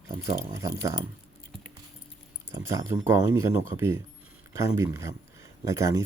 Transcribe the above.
32 33 33ซุ้มกองไม่มีกระหนกครับพี่ ข้างบินครับ รายการนี้